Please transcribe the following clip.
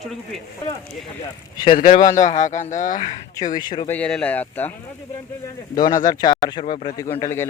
शेतकरी बांधव, हा कांदा 2400 रुपये गेलेला आहे. आत्ता 2400 रुपये प्रति क्विंटल गेले.